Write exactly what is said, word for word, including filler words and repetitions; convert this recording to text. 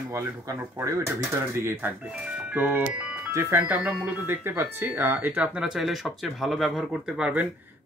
ওয়ালে ঢোকানোর পরেও এটা ভিতরের দিকেই থাকবে। তো যে ফ্যানটা আমরা মূলত দেখতে পাচ্ছি, এটা আপনারা চাইলে সবচেয়ে ভালো ব্যবহার করতে পারবেন।